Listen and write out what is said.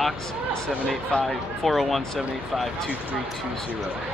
785 401-785-2320.